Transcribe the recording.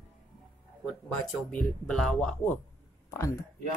Buat baco belawak. Wah, apaan tuh?